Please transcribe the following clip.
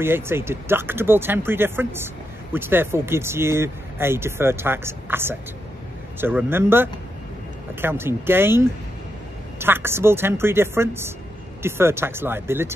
Creates a deductible temporary difference, which therefore gives you a deferred tax asset. So remember, accounting gain, taxable temporary difference, deferred tax liability.